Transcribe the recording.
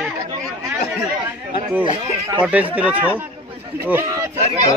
को कटेजतिर छौँ।